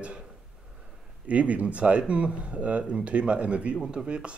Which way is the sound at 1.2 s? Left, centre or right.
Right.